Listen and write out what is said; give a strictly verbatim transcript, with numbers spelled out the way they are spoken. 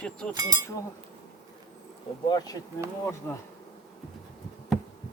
Тут нічого побачити не можна.